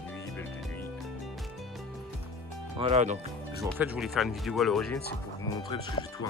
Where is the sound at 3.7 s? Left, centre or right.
Centre.